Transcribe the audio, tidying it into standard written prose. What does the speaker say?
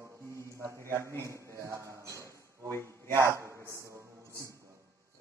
Chi materialmente ha poi creato questo nuovo sito.